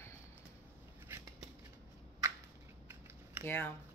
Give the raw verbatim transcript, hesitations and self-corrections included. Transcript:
Yeah.